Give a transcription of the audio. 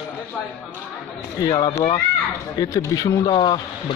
ایہہ آلا دوالا، ایتھے وشنو دا۔